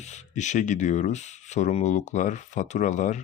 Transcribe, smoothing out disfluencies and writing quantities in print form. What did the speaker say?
İşe gidiyoruz, sorumluluklar, faturalar.